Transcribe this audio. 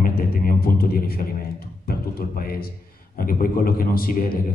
Permettetemi, è un punto di riferimento per tutto il paese, perché poi quello che non si vede è che